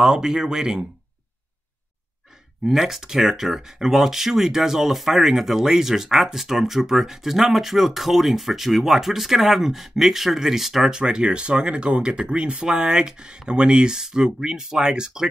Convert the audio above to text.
I'll be here waiting. Next character, and while Chewie does all the firing of the lasers at the Stormtrooper, there's not much real coding for Chewie. Watch, we're just going to have him make sure that he starts right here. So I'm going to go and get the green flag, and when the green flag is clicked,